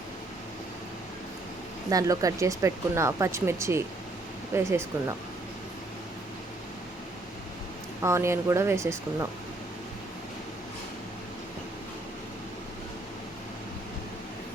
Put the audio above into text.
దాంట్లో కట్ చేసి పెట్టుకున్న పచ్చిమిర్చి వేసేసుకుందాం. ఆనియన్ కూడా వేసేసుకుందాం.